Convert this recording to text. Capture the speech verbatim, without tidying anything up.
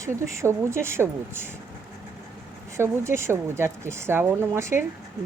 শুধু সবুজে সবুজ, সবুজে সবুজ। আজকে শ্রাবণ মাসের।